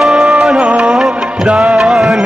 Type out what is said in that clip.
দান।